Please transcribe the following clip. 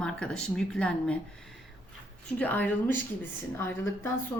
Arkadaşım, yüklenme. Çünkü ayrılmış gibisin. Ayrılıktan sonra.